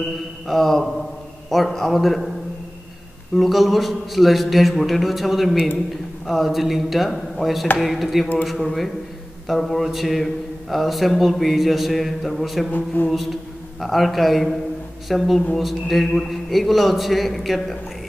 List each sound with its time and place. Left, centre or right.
0.5 s speech: centre
3.3 s speech: centre
12.7 s a sound: left
13.1 s a man's voice: centre